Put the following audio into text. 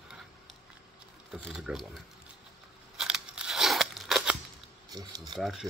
This is a good one. This is actually